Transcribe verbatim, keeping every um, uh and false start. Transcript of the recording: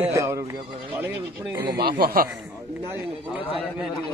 உங்க மாமா.